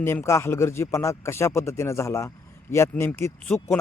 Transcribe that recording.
नेमका हलगर्जीपणा कशा पद्धतीनं झाला, यात नेमकी चूक कोणा?